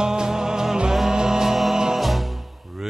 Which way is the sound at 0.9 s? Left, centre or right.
Centre.